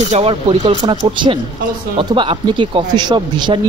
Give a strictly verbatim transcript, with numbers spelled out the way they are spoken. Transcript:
যাওয়ার পরিকল্পনা করছেন, অথবা আপনি কি coffee shop visa নিয়ে?